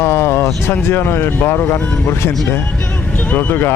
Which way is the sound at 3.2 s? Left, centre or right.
Left.